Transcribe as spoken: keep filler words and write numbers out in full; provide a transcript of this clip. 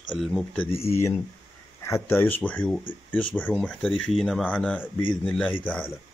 المبتدئين حتى يصبحوا يصبحوا محترفين معنا بإذن الله تعالى.